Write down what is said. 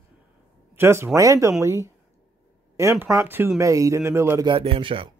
Just randomly, impromptu made in the middle of the goddamn show.